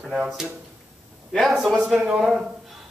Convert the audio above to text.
Pronounce it. Yeah, so what's been going on?